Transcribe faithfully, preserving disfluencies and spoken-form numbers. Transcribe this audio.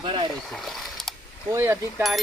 ભરાઈ રહી છે. કોઈ અધિકારી.